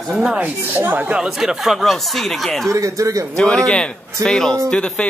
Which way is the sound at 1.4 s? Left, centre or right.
Centre.